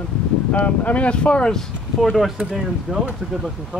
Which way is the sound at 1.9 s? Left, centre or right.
Centre.